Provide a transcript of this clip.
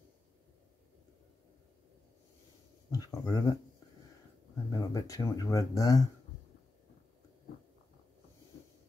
That's got rid of it. Maybe a bit too much red there.